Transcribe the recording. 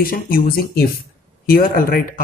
Using if. Here I'll write.